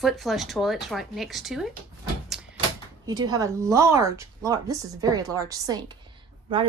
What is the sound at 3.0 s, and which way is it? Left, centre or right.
A woman's voice, centre.